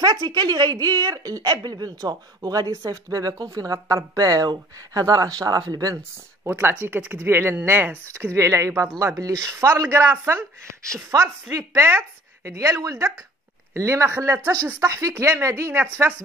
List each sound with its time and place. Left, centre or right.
0.2 s speech: right
6.4 s speech: right
6.7 s a woman's voice: centre
11.1 s speech: right
11.5 s a woman's voice: right
16.1 s speech: right